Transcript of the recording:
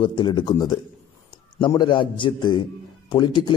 എടുക്കുന്നത്. നമ്മുടെ രാജ്യത്ത് പൊളിറ്റിക്കൽ